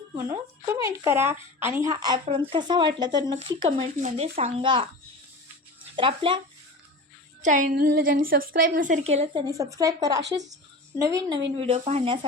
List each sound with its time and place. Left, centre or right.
0.3 s speech: centre
6.0 s speech: right
7.4 s a woman's voice: right; by 11.3 s centre
11.5 s speech: right